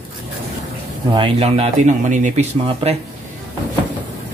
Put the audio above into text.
Hiwain lang natin ang maninipis mga pre.